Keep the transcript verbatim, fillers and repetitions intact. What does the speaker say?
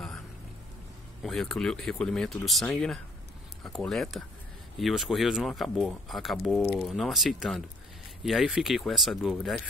O recolhimento do sangue, né? A coleta, e os Correios não acabou, acabou não aceitando. E aí fiquei com essa dúvida. Aí